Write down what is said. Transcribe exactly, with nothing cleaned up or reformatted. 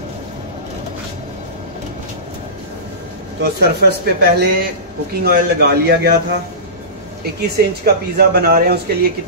तो सरफेस पे पहले कुकिंग ऑयल लगा लिया गया था। इक्कीस इंच का पिज़्ज़ा बना रहे हैं, उसके लिए।